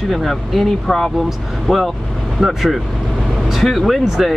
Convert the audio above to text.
She didn't have any problems. Well, not true. Wednesday.